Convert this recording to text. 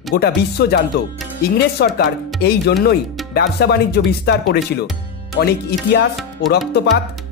গোটা বিশ্ব জানত। ইংরেজ সরকার এই জন্যই ব্যবসা বাণিজ্য বিস্তার করেছিল। অনেক ইতিহাস ও রক্তপাত।